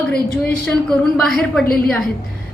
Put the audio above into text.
Graduation करून बाहेर पडलेली आहेत.